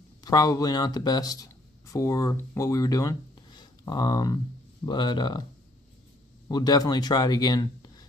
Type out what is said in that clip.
Probably not the best for what we were doing, but we'll definitely try it again.